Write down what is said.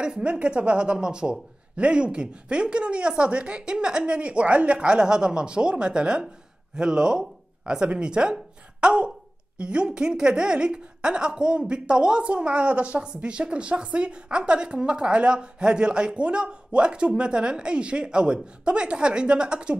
من كتب هذا المنشور، لا يمكن. فيمكنني يا صديقي إما أنني أعلق على هذا المنشور مثلا hello على سبيل المثال، أو يمكن كذلك أن أقوم بالتواصل مع هذا الشخص بشكل شخصي عن طريق النقر على هذه الأيقونة وأكتب مثلا أي شيء أود. طبيعة الحال عندما أكتب.